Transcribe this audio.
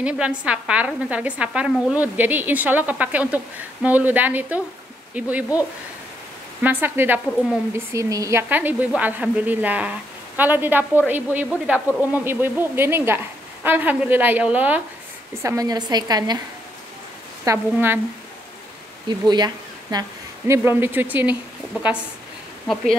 Ini bulan Sapar, bentar lagi Sapar Maulud. Jadi insya Allah kepake untuk mauludan itu ibu-ibu masak di dapur umum di sini. Ya kan ibu-ibu, alhamdulillah. Kalau di dapur ibu-ibu, di dapur umum ibu-ibu gini nggak? Alhamdulillah ya Allah bisa menyelesaikannya. Tabungan ibu ya. Nah, ini belum dicuci nih bekas ngopi.